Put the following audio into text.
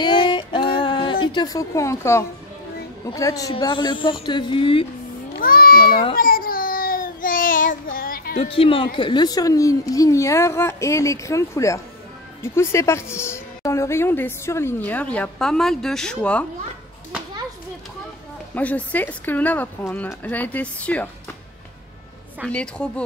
Et il te faut quoi encore? Donc là, tu barres le porte-vue. Voilà. Donc il manque le surligneur et les crayons de couleur. Du coup, c'est parti. Dans le rayon des surligneurs, il y a pas mal de choix. Déjà, je vais prendre. Moi, je sais ce que Luna va prendre. J'en étais sûre. Ça. Il est trop beau.